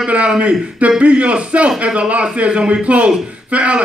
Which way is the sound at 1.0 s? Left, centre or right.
Right.